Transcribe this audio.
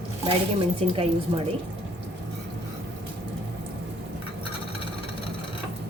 ಬ್ಯಾಡಿಗೆ ಮೆಣಸಿನ್ಕಾಯಿ ಯೂಸ್ ಮಾಡಿ.